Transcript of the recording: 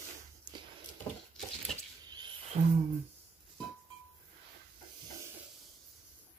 So.